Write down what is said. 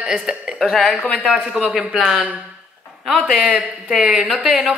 O sea, él comentaba así como que en plan, no te enojes.